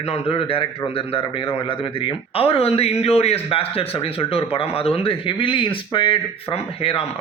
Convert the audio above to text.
வந்து டேரக்டர் வந்து இருந்தார் அப்படிங்கிறவங்க எல்லாத்துக்குமே தெரியும். அவர் வந்து இன்க்ளோரியஸ் பேஸ்டர்ட்ஸ் அப்படின்னு சொல்லிட்டு ஒரு படம், அது வந்து heavily inspired from ஹேராம்.